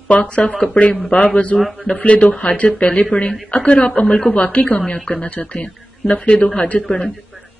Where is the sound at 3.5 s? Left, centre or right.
Left.